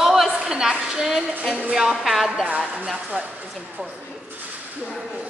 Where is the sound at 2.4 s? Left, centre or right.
Right.